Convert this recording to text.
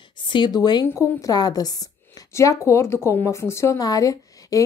Sido encontradas. De acordo com uma funcionária,